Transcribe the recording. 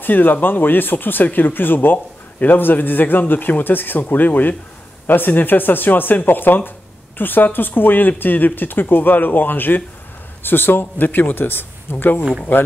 De la bande, vous voyez, surtout celle qui est le plus au bord. Et là, vous avez des exemples de Pyemotes qui sont collés, vous voyez. Là, c'est une infestation assez importante. Tout ça, tout ce que vous voyez, les petits trucs ovales orangés, ce sont des Pyemotes. Donc là, vous